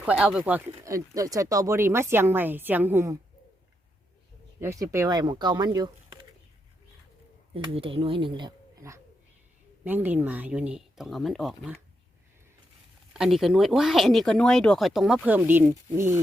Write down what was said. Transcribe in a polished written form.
ข่อยเอาไปกว่าสตรอเบอรี่มาเสียงไว้เสียงหุ่ม เดี๋ยวสิไปไว้หม่องเก่ามันอยู่ เออได้หน่วยหนึ่งแล้วนะ แมงดินมาอยู่นี่ต้องเอามันออกมา อันนี้ก็หน่วยว้ายอันนี้ก็หน่วยดัวข่อยต้องมาเพิ่มดินนี่